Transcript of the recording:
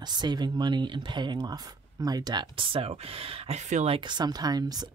saving money and paying off my debt. So I feel like sometimes